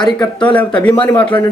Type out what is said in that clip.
కార్యకర్త లేకపోతే అభిమాని మాట్లాడిన.